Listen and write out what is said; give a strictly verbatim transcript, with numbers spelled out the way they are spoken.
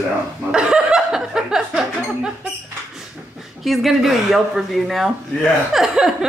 Down. My He's gonna do a Yelp review now. Yeah.